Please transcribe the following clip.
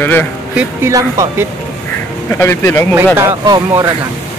50 lang po. 50. 50 lang, mura lang. Oh, mura lang.